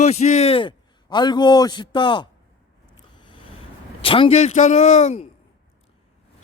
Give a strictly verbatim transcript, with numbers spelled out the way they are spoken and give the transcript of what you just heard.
그것이 알고 싶다. 장길자는.